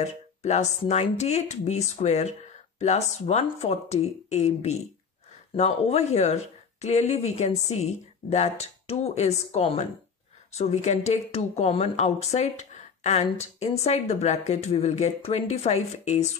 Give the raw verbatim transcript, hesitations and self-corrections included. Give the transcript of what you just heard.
Plus ninety-eight b square plus one forty a b. Now over here clearly we can see that two is common. So we can take two common outside, and inside the bracket we will get twenty-five a square.